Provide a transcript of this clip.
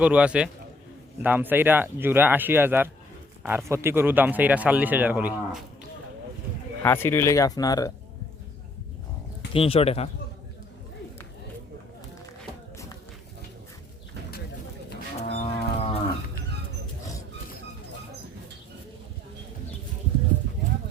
গরু আছে, দাম চাইরা জোড়া 80,000, আর প্রতি গরুর দাম চাইরা 40,000 করি। হাসিল অইলো গিয়া আপনার 300 টেকা।